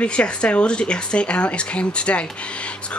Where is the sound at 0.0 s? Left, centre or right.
Left.